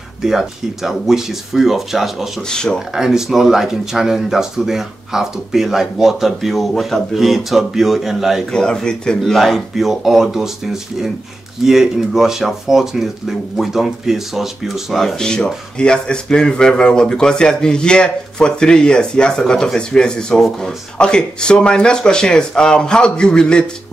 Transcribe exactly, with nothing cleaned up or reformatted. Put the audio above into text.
They are heater, which is free of charge also. Sure. And it's not like in China that students have to pay like water bill, water bill, heater bill, and like yeah, uh, everything, yeah. light bill, all those things. In here in Russia, fortunately, we don't pay such bills. So I think yeah, sure. He has explained very, very well because he has been here for three years. He has a lot of experiences. So, Of course. Okay, so my next question is, um, how do you relate